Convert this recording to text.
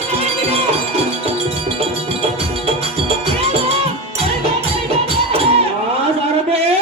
ಸಾರಥಿ.